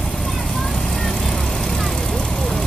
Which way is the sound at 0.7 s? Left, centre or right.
Centre.